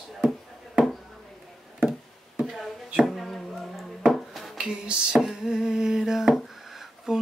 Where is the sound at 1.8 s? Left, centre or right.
Centre.